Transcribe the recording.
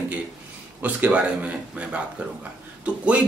उसके बारे में मैं बात करूंगा। तो कोई